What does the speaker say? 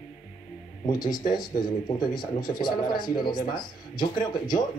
Muy tristes desde mi punto de vista, no se puede hablar así de los demás. Yo creo que yo.